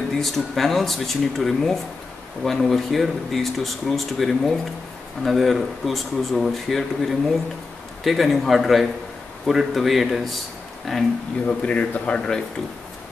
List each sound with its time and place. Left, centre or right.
0.1 s speech: centre
11.4 s speech: left